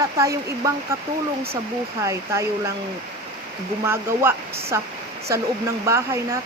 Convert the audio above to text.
Tayong ibang katulong sa buhay, tayo lang gumagawa sa loob ng bahay natin.